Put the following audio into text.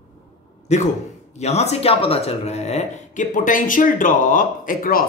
देखो यहां से क्या पता चल रहा है कि potential drop across.